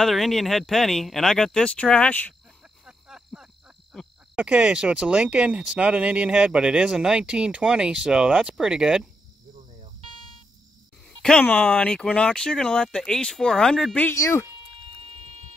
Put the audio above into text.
Another Indian head penny, and I got this trash. Okay, so it's a Lincoln. It's not an Indian head, but it is a 1920, so that's pretty good. Little nail. Come on, Equinox, you're gonna let the Ace 400 beat you?